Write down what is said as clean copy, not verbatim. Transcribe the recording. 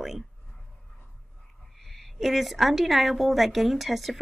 It is undeniable that getting tested for